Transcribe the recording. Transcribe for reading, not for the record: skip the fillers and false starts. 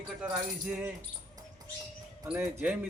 Cutter આવી છે અને જય.